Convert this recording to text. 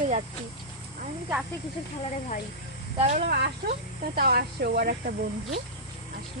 যাচ্ছি। আমি বলছি আজকে কিসের খেলা রে ভাই? তাহলে বললাম আসো, তাও আসছে, ও আর একটা বন্ধু আসলো।